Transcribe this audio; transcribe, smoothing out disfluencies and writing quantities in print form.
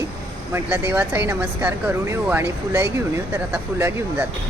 म्हटलं देवाचाही नमस्कार करून येऊ आणि फुलंही घेऊन येऊ. तर आता फुलं घेऊन जाते.